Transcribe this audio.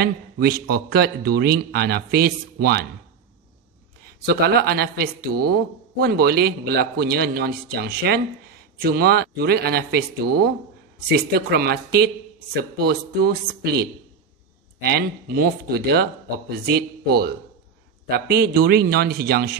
Which occurred during anaphase 1. So kalau anaphase 2 pun boleh berlakunya non-disjunction, cuma during anaphase 2, sister chromatid supposed to split and move to the opposite pole. Tapi during non-disjunction,